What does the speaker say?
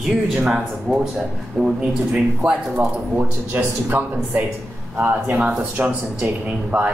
Huge amounts of water. They would need to drink quite a lot of water just to compensate the amount of strontium taken in by